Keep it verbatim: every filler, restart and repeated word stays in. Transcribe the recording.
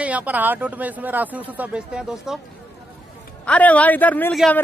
यहाँ पर हाट उट में इसमें राशि उसी सब बेचते हैं दोस्तों। अरे भाई इधर मिल गया मेरे।